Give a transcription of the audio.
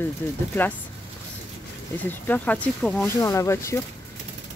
De place. Et c'est super pratique pour ranger dans la voiture.